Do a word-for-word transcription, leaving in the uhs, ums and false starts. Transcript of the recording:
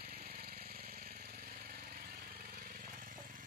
(no speech)